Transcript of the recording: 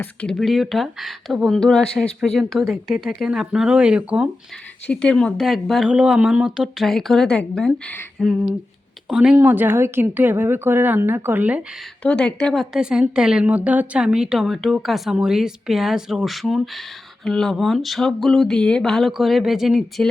আজকের ভিডিওটা। তো বন্ধুরা, শেষ পর্যন্ত দেখতে থাকেন। আপনারাও এরকম শীতের মধ্যে একবার হলেও আমার মতো ট্রাই করে দেখবেন, অনেক মজা হয় কিন্তু এভাবে করে রান্না করলে। তো দেখতে পাচ্তেছেন তেলের মধ্যে হচ্ছে আমি টমেটো, কাঁচামরিচ, পেঁয়াজ, রসুন, লবণ সবগুলো দিয়ে ভালো করে ভেজে নিচ্ছিলাম।